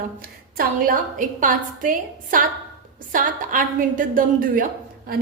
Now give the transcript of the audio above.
चांगला एक 5 ते 7-8 मिनटं दम देऊया. आणि